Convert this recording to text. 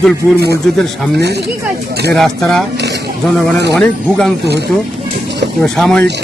আব্দুলপুর মসজিদের সামনে যে রাস্তাটা জনগণের অনেক ভোগান্ত হতো, তো সাময়িক।